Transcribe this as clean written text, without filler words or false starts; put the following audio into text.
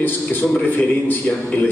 Que son referencia en la